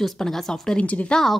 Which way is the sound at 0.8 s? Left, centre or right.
Left.